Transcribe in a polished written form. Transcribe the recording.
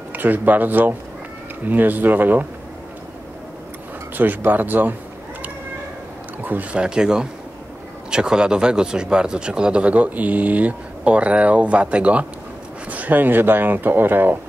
Coś bardzo niezdrowego. Coś bardzo, kurwa, jakiego? Czekoladowego, coś bardzo czekoladowego i oreowatego. Wszędzie dają to Oreo.